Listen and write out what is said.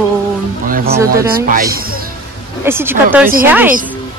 Desodorante. Esse de 14 reais?